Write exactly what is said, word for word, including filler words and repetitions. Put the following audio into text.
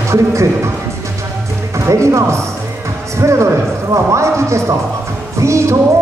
クリック、レディーバウンス、スプレドル、そのままワンエイティチェスト、フィート。